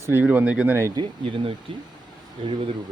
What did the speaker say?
സ്ലീവിൽ വന്നിരിക്കുന്ന നൈറ്റി 270 രൂപ.